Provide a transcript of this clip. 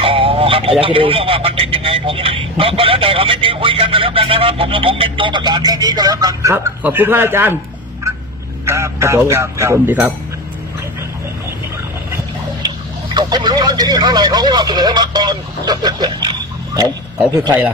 อ๋อครับผมก็ไม่รู้เรื่องว่ามันเป็นยังไงผมก็แล้วแต่เขาไม่ตีคุยกันก็แล้วกันนะครับผมเป็นตัวประสานแค่นี้ก็แล้วกัน ครับขอบคุณครับอาจารย์ ครับ ครับผม ครับ ผมดีครับ ก็ไม่รู้ว่าจะเรียกเท่าไหร่เขาก็เสนอมาก่อน เขาคือใครล่ะ?